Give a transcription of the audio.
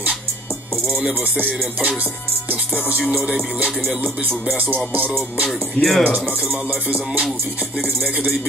But won't ever say it in person. Them steppers, you know they be lurking. That little bitch was bad, so I bought her a Birkin. Yeah. Smile 'cause my life is a movie. Niggas mad 'cause they